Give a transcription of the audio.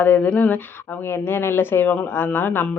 அது இதுன்னு அவங்க எந்த எண்ணெயில் செய்வாங்களோ அதனால்.